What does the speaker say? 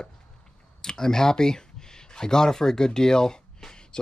I'm happy. I got it for a good deal.